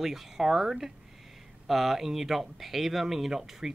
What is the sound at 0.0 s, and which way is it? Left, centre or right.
Speech, centre.